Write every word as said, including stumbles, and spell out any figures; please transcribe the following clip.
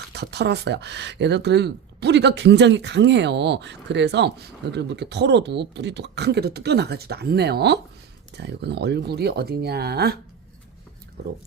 다 털었어요. 그래서 그 뿌리가 굉장히 강해요. 그래서 이렇게 털어도 뿌리도 한 개도 뜯겨 나가지도 않네요. 자, 이거는 얼굴이 어디냐?